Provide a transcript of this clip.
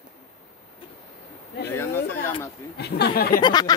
Ella no se llama así.